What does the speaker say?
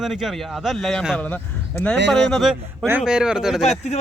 എനിക്കറിയാം. അതല്ല ഞാൻ പറയുന്നത്. എന്നാ ഞാൻ പറയുന്നത് ഒരു പേര് പുറത്തു വിടത്തില്ല.